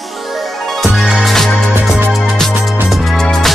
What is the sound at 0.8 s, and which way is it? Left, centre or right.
Music, centre.